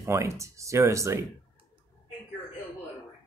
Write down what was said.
Point. Seriously. Think you're illiterate.